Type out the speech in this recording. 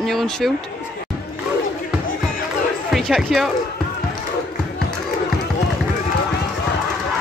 Newlandsfield. Free kick here.